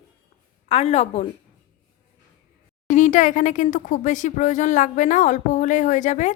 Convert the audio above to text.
আর লবণ। চিনিটা এখানে কিন্তু খুব বেশি প্রয়োজন লাগবে না, অল্প হলেই হয়ে যাবে।